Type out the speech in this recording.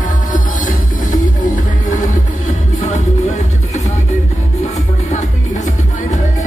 Be okay. Time to learn just as I did. You must find happiness right.